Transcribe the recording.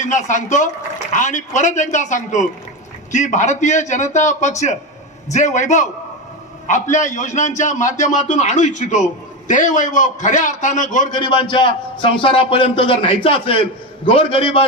सांगतो आणि परत एकदा सांगतो की भारतीय जनता पक्ष जे वैभव आपल्या योजनांच्या माध्यमातून आणू इच्छितो, ते वैभव खऱ्या अर्थानं गोरगरिबांच्या संसारापर्यंत जर न्यायचं असेल, गोरगरिबां.